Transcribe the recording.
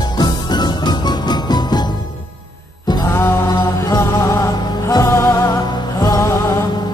Ha ha ha.